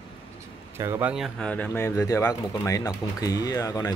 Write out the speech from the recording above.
Chào các bác nhé, hôm nay em giới thiệu bác một con máy lọc không khí, con này.